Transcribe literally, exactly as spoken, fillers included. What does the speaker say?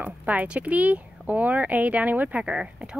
By a chickadee or a downy woodpecker. I told